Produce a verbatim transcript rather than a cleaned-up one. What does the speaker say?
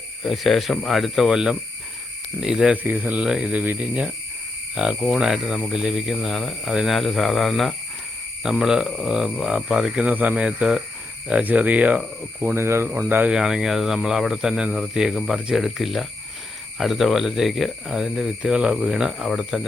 ശേഷം അടുത്ത കൊല്ലം ഇതേ സീസണിൽ ഇത് വിരിഞ്ഞ് കൂണായിട്ട് നമുക്ക് ലഭിക്കുന്നതാണ്. അതിനാൽ സാധാരണ നമ്മൾ പറിക്കുന്ന സമയത്ത് ചെറിയ കൂണുകൾ ഉണ്ടാകുകയാണെങ്കിൽ അത് നമ്മൾ അവിടെ തന്നെ നിർത്തിയേക്കും, പറിച്ചെടുക്കില്ല. അടുത്ത കൊല്ലത്തേക്ക് അതിന്റെ വിത്തുകൾ വീണ് അവിടെ തന്നെ.